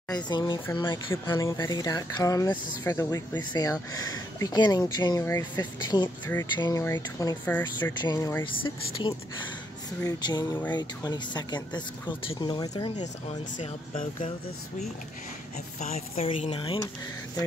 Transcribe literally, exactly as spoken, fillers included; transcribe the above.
Guys, Amy from my couponing buddy dot com. This is for the weekly sale beginning January fifteenth through January twenty-first or January sixteenth through January twenty-second. This Quilted Northern is on sale BOGO this week at five thirty-nine. There's